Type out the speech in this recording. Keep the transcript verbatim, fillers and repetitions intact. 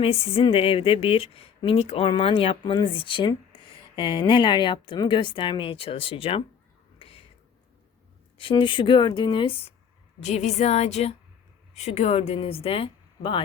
Ve sizin de evde bir minik orman yapmanız için e, neler yaptığımı göstermeye çalışacağım. Şimdi şu gördüğünüz ceviz ağacı, şu gördüğünüzde.